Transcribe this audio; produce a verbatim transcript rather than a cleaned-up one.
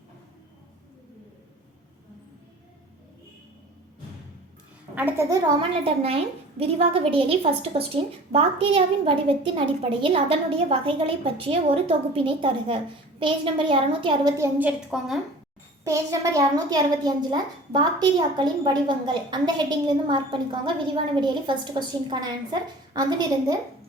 அடுத்தது Roman letter nine, விரிவாக விடையளி. First question, பாக்டீரியாவின் வடிவத்தின் அடிப்படையில் அதனுடைய வகைகளை பற்றிய ஒரு தொகுப்பினை தருக. பேஜ் நம்பர் இரநூத்தி அறுபத்தி அஞ்சு எடுத்துக்கோங்க. பேஜ் நம்பர் இரநூத்தி அறுபத்தி அஞ்சில் பாக்டீரியாக்களின் வடிவங்கள் அந்த ஹெட்டிங்லேருந்து மார்க் பண்ணிக்கோங்க. விரிவான விடையளி ஃபர்ஸ்ட் கொஸ்டினுக்கான ஆன்சர். அதிலிருந்து.